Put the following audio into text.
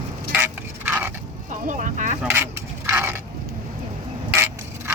26นะคะ 26